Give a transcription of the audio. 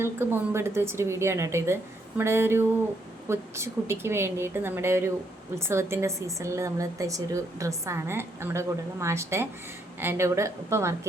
മുമ്പ് എടുത്ത് വെച്ചൊരു വീഡിയോ ആണ് കേട്ടോ ഇത്. നമ്മുടെ ഒരു കൊച്ചു കുട്ടിക്ക് വേണ്ടിയിട്ട് നമ്മുടെ ഒരു ഉത്സവത്തിന്റെ സീസണിൽ നമ്മൾ തയ്ച്ചൊരു ഡ്രസ്സാണ്. നമ്മുടെ കൂടെയുള്ള മാഷ്ടെ എന്റെ കൂടെ ഇപ്പം വർക്ക്.